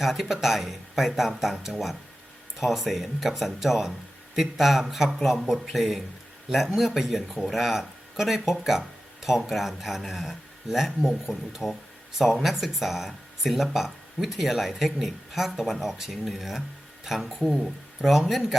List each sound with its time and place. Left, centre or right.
0.0 s speech: centre